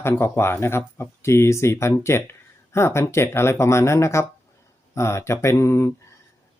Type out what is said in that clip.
5,000 กว่าๆนะครับ PUBG 4,700 5,700 อะไรประมาณนั้นนะครับ จะเป็น